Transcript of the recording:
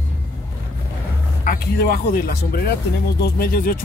Aquí debajo de la sombrera tenemos dos medios de 8.